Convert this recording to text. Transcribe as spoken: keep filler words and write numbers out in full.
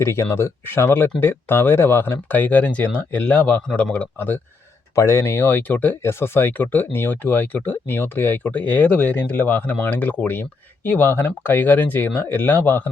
ഇരിക്കുന്നത് ഷവർലെറ്റിന്റെ ടവേര വാഹനം കൈകാര്യം ചെയ്യുന്ന എല്ലാ വാഹന ഉടമകളും, അത് പഴയ നിയോ ആയിക്കോട്ടെ, എസ് എസ് ആയിക്കോട്ടെ, നിയോ ടു ആയിക്കോട്ടെ, നിയോ ത്രീ ആയിക്കോട്ടെ, ഏത് വേരിയൻറ്റിലെ വാഹനമാണെങ്കിൽ കൂടിയും ഈ വാഹനം കൈകാര്യം ചെയ്യുന്ന എല്ലാ വാഹന.